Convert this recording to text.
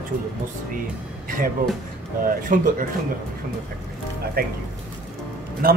চুল মসৃণ এবং সুন্দর সুন্দর হবে, সুন্দর থাকবে। Thank you.